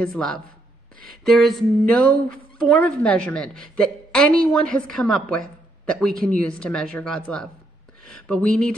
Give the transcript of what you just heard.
His love. There is no form of measurement that anyone has come up with that we can use to measure God's love. But we need